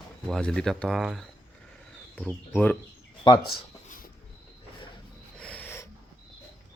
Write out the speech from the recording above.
वाजलीत आता बरोबर 5.